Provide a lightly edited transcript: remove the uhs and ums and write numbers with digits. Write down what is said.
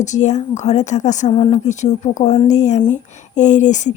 ভুজিয়া। ঘরে থাকা সামান্য কিছু উপকরণ দিয়ে আমি এই রেসিপি।